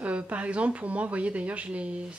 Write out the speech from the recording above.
Par exemple, pour moi, vous voyez d'ailleurs, j'ai les